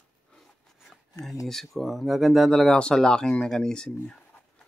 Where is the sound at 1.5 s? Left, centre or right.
Centre.